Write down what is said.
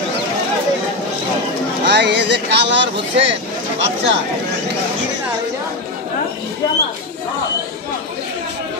ভাই এই যে কালার হচ্ছে বাচ্চা।